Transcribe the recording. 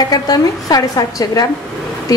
त्याकरता मी 750 ग्रॅम.